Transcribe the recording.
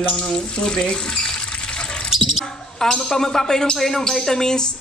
Lang ng tubig. Pag magpapainom kayo ng vitamins,